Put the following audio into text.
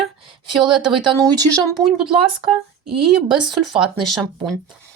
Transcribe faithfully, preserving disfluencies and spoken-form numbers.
Фіолетовий тонуючий шампунь, будь ласка, і безсульфатний шампунь.